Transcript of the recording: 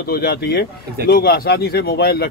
हो जाती है। लोग आसानी से मोबाइल रख।